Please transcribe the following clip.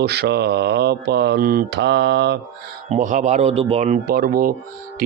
সপন্থা। মহাভারত বন পর্ব।